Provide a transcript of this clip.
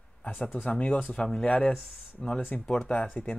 Hasta tus amigos, tus familiares, no les importa si tienes.